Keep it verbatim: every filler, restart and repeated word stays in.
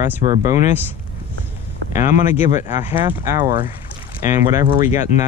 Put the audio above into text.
Rest for a bonus. And I'm gonna give it a half hour, and whatever we get in that.